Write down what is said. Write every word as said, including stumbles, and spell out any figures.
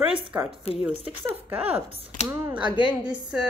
First card for you, Six of Cups. Hmm, again, this uh,